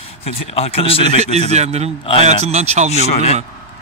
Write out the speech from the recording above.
Arkadaşları bekletelim. İzleyenlerin hayatından çalmayalım, Şöyle değil mi?